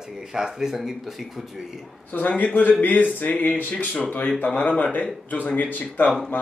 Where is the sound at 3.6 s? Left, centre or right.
Left.